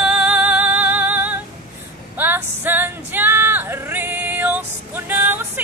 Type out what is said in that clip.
Pasan ya ríos con agua.